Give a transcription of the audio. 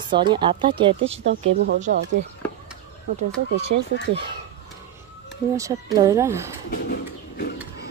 Xó như áp ta chơi tới tao kiếm một hỗ trợ chứ một trong số cái chết chứ nó sắp lời đó.